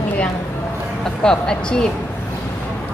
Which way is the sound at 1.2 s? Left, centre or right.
Centre.